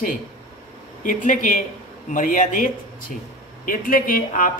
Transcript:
છે, એટલે કે મર્યાદિત છે. એટલે કે આ.